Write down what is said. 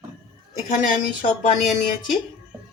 এখানে আমি সব বানিয়ে নিয়েছি।